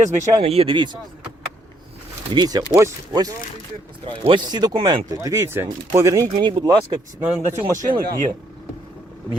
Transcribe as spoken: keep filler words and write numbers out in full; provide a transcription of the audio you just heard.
Звичайно, є, дивіться. Дивіться, ось, ось, Що вам той цирк устраює? Ось всі документи. Дивіться, поверніть мені, будь ласка, на, на цю машину є.